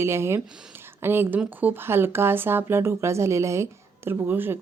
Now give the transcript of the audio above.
आहे आणि एकदम खूप हलका असा आपला ढोकळा झालेला आहे. तर बघू शकता.